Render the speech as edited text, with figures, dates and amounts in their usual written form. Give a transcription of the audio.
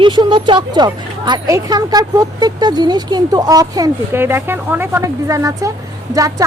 কি সুন্দর চকচক। আর এখানকার প্রত্যেকটা জিনিস কিন্তু অথেন্টিক। এই দেখেন অনেক অনেক ডিজাইন আছে, যার।